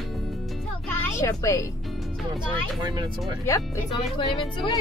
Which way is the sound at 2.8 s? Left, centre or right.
Centre.